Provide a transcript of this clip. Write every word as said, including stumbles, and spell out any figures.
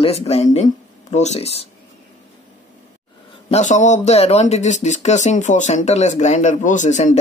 Grinding process. Now some of the advantages discussing for centerless grinder process, and